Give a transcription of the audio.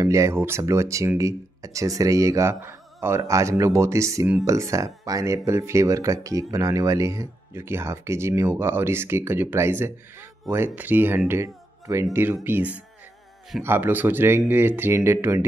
Family, I hope सब लोग अच्छी होंगी, अच्छे से रहिएगा। और आज हम लोग बहुत ही सिंपल सा पाइनएप्पल फ्लेवर का केक बनाने वाले हैं जो कि हाफ केजी में होगा। और इस केक का जो प्राइस है वो है 320 रुपीज़। आप लोग सोच रहे होंगे 320।